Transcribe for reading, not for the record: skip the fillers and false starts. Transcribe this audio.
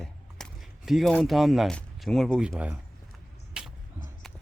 비가 온 다음날 정말 보기 좋아요.